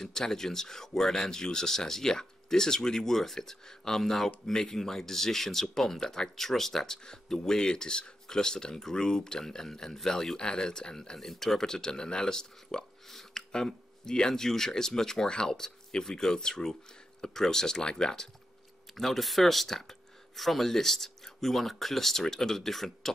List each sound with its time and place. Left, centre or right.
0.0 s speech: centre
18.9 s speech: centre